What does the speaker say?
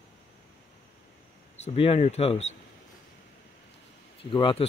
So be on your toes. If you go out this